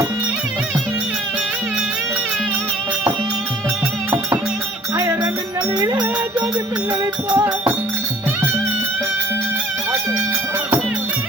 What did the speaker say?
ஆயிரம் மின்னலிலே ஜோதி மின்னலை போல்.